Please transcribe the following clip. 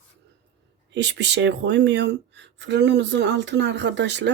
Hiçbir şey koymuyorum. Fırınımızın altına arkadaşlar.